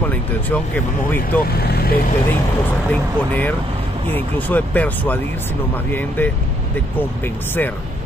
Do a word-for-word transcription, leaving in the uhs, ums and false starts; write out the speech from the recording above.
Con la intención que hemos visto este, de, de imponer y de incluso de persuadir, sino más bien de, de convencer.